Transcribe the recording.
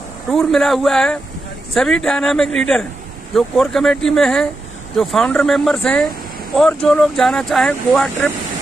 Tour मिला हुआ है। सभी डायनामिक लीडर जो कोर कमेटी में हैं, जो फाउंडर मेंबर्स हैं और जो लोग जाना चाहें गोवा ट्रिप।